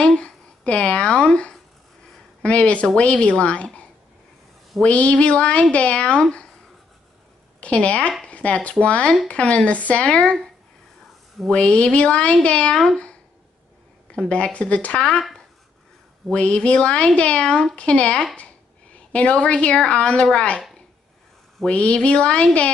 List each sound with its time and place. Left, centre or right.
0.1 s a woman's voice: left
4.8 s speech: left
7.6 s speech: left
11.5 s speech: left
14.3 s speech: left
16.3 s speech: left
21.6 s speech: left